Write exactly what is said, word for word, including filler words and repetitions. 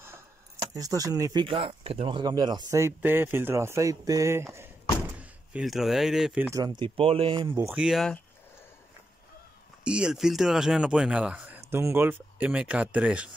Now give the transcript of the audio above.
Esto significa que tenemos que cambiar aceite, filtro de aceite, filtro de aire, filtro antipolen, bujías y el filtro de gasolina no pone nada, de un Golf M K tres.